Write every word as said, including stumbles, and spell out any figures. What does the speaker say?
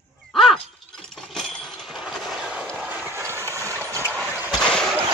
Ah!